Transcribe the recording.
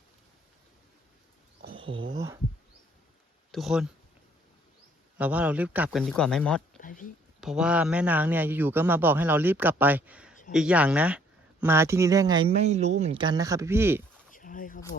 โอ้โห ทุกคน เราว่าเรารีบกลับกันดีกว่าไหมมอส ไปพี่ เพราะว่าแม่นางเนี่ยอยู่ๆก็มาบอกให้เรารีบกลับไป อีกอย่างนะ มาที่นี่ได้ไงไม่รู้เหมือนกันนะครับพี่ ใช่ครับผม